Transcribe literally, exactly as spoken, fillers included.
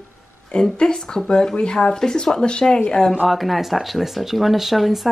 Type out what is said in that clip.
In this cupboard we have, this is what Lachey um, organised actually, so do you want to show inside?